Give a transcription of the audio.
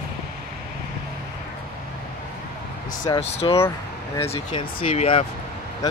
This is our store, and as you can see, we have